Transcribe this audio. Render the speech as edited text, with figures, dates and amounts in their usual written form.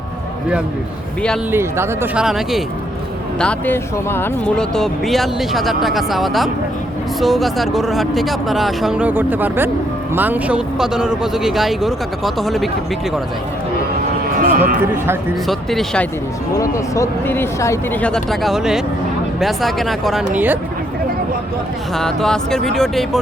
42। 42। দাঁতে তো সারা নাকি? দাঁতে সমান। মূলত 42,000 টাকা চাওয়া দাম। চৌগাছার গরুর হাট থেকে আপনারা সংগ্রহ করতে পারবেন মাংস উৎপাদনের উপযোগী গাই গরু। কাকা, কত হলে বিক্রি করা যায়? 36 37। 36 37। মূলত 36-37 হাজার টাকা হলে বেচা কেনা করার নিয়ে। হ্যাঁ, তো আজকের ভিডিওটি এই।